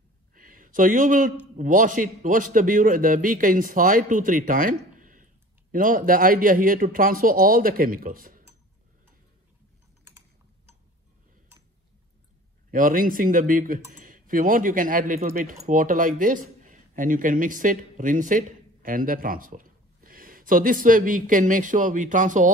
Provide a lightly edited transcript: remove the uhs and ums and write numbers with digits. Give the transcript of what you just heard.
So you will wash the beaker inside 2-3 times. You know, the idea here to transfer all the chemicals. You're rinsing the beaker. If you want, you can add a little bit water like this, and you can mix it, rinse it, and the transfer. So this way we can make sure we transfer all.